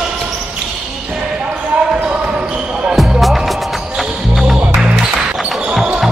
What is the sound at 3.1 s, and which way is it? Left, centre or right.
Music, centre.